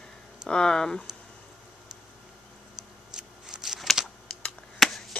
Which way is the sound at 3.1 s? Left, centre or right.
Centre.